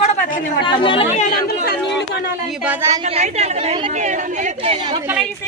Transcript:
నెలకి 700 సార్ నీళ్లు కొనాలంటే.